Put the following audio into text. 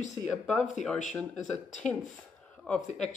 You see above the ocean is a tenth of the